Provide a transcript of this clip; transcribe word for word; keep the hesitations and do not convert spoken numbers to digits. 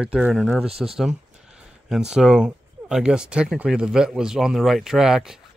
Right there in her nervous system. And so I guess technically the vet was on the right track.